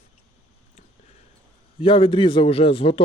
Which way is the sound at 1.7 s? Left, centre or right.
Centre.